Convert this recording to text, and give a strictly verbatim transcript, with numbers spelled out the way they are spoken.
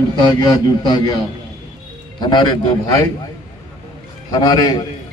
जुड़ता गया जुड़ता गया। हमारे दो भाई, हमारे।